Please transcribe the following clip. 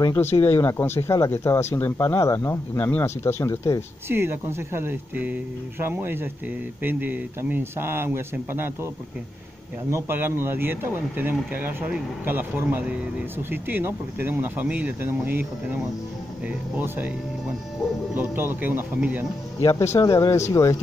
Inclusive hay una concejala que estaba haciendo empanadas, ¿no? En la misma situación de ustedes. Sí, la concejala Ramos, ella vende también sándwiches, hace empanadas, todo, porque al no pagarnos la dieta, bueno, tenemos que agarrar y buscar la forma de subsistir, ¿no? Porque tenemos una familia, tenemos hijos, tenemos esposa y bueno, todo lo que es una familia, ¿no? Y a pesar de haber sido